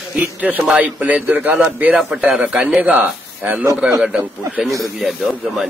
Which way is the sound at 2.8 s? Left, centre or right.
Right.